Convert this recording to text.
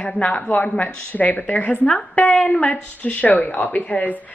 I have not vlogged much today, but there has not been much to show y'all because